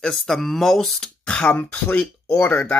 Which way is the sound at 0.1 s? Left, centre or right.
Centre.